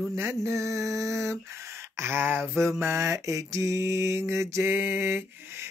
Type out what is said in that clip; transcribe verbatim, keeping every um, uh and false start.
Nanam Ave ma eding je.